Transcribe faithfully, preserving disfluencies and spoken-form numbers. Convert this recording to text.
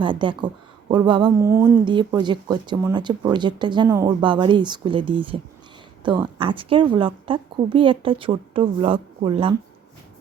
দেখো, ওর বাবা মন দিয়ে প্রজেক্ট করছে, মনে হচ্ছে প্রজেক্টটা যেন ওর বাবারই স্কুলে দিয়েছে। তো আজকের ব্লগটা খুবই একটা ছোট্ট ব্লগ করলাম।